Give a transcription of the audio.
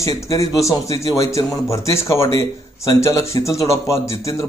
शेतकरी दूध संस्थेचे व्हाईस चेअरमन भरतेश खवाटे, संचालक शीतल चोडाप्पा, जितेंद्र.